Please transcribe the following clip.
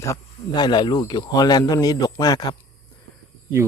ครับได้หลายลูกอยู่ฮอลแลนด์ต้นนี้ดกมากครับ อยู่